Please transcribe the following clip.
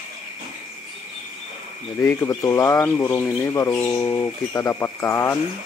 Jadi kebetulan burung ini baru kita dapatkan.